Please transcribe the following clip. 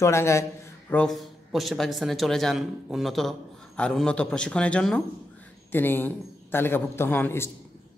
চুয়াডাঙ্গায় রউফ পশ্চিম পাকিস্তানে চলে যান উন্নত প্রশিক্ষণের জন্য। তিনি তালিকাভুক্ত হন।